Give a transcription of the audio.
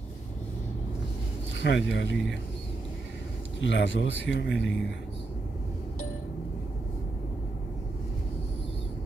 Hialeah, la 12 Avenida.